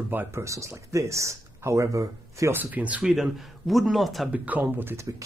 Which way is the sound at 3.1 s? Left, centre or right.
Centre.